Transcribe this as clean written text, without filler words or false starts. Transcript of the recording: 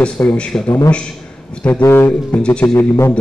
Swoją świadomość, wtedy będziecie mieli mądrość.